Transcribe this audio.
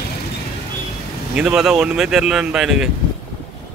இங்கேருந்து பார்த்தா ஒன்றுமே தெரில நண்பா எனக்கு.